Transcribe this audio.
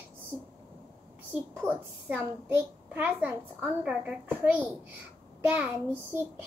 He put some big presents under the tree. Then he